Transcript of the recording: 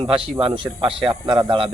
ভাষী মানুষের পাশে আপনারা দাঁড়াবেন।